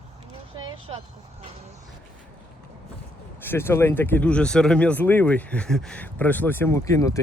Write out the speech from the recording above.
Мне уже решетку вкалывают. Щось олень такий дуже сором'язливий. Прийшлося йому кинути.